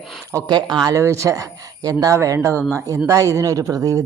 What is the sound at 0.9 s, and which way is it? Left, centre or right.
Speech, right.